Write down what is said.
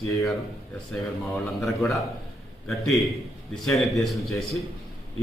CI గారు, SI గారు మా వాళ్ళందరికీ కూడా గట్టి దిశానిర్దేశం చేసి.